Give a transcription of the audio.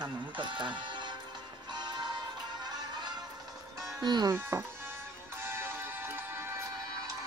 너무 덥다. 맛있어.